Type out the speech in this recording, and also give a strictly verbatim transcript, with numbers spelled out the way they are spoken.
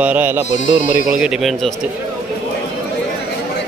ವಾರ ಎಲ್ಲ ಬಂಡೂರು ಮರಿಗಳಿಗೆ ಡಿಮ್ಯಾಂಡ್ ಜಾಸ್ತಿ.